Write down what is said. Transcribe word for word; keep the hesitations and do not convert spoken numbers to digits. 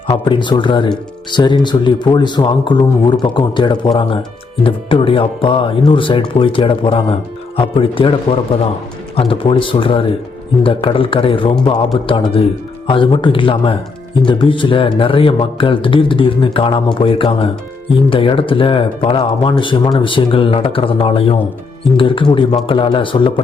அப்படின்னு சொல்கிறாரு. சரின்னு சொல்லி போலீஸும் அங்கிளும் ஒரு பக்கம் தேட போகிறாங்க. இந்த விக்டருடைய அப்பா இன்னொரு சைடு போய் தேட போகிறாங்க. அப்படி தேட போகிறப்ப தான் அந்த போலீஸ் சொல்கிறாரு, இந்த கடற்கரை ரொம்ப ஆபத்தானது. அது மட்டும் இல்லாமல் இந்த பீச்சில் நிறைய மக்கள் திடீர் திடீர்னு காணாமல் போயிருக்காங்க. இந்த இடத்துல பல அமானுஷ்யமான விஷயங்கள் நடக்கிறதுனாலையும் இங்கே இருக்கக்கூடிய மக்களால் சொல்லப்பட்ட.